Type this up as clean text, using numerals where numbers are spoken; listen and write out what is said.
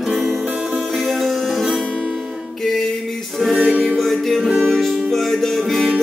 Quem me segue vai ter luz, vai dar vida.